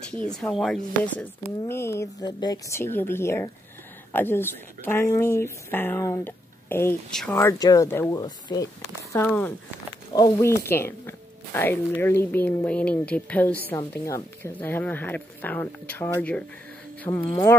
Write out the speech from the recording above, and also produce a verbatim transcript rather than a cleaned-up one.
T's, how are you? This is me, the Big T over here. I just finally found a charger that will fit my phone all weekend. I literally been waiting to post something up because I haven't had found a charger. Some more.